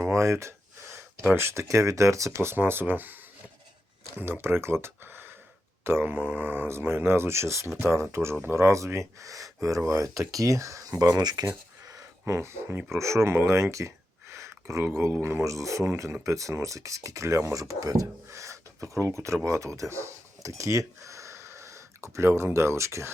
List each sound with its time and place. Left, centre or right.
0.0 s a sound: right
1.4 s speech: right
4.2 s speech: right
11.2 s speech: right
12.2 s speech: right